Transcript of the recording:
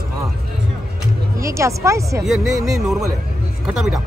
हाँ। ये क्या spicy? ये नहीं, नहीं, नॉर्मल है, खट्टा मीठा।